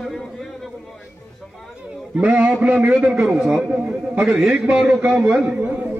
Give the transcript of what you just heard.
मैं आपना निवेदन करूं साहब, अगर एक बार रो काम हुआ ना।